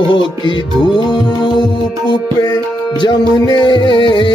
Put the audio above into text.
की धूप पे जमने।